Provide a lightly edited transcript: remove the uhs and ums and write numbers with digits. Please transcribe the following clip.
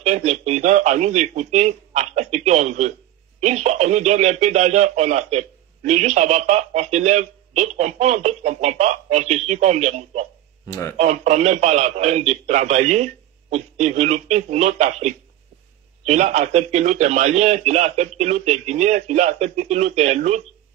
Les présidents à nous écouter, à faire ce qu'on veut. Une fois on nous donne un peu d'argent, on accepte. Le jour ça va pas, on se lève, d'autres comprennent, d'autres ne comprennent pas, on se suit comme des moutons. On ne prend même pas la peine de travailler pour développer notre Afrique. Cela accepte que l'autre est malien, cela accepte que l'autre est guinéen, cela accepte que l'autre est l'autre.